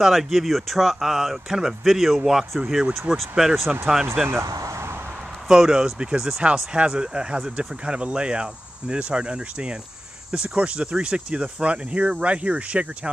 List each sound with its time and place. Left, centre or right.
0.0 s speech: centre
4.4 s a sound: right
5.5 s speech: centre